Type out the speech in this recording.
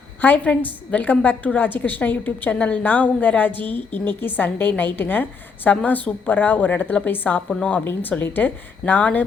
Hi friends, welcome back to Raji Krishna YouTube channel. நான் உங்கள் ராஜி. இன்றைக்கி சண்டே நைட்டுங்க. செம்ம சூப்பராக ஒரு இடத்துல போய் சாப்பிட்ணும் அப்படின்னு சொல்லிட்டு நான்.